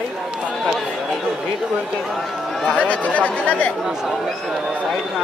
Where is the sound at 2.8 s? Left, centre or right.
Left.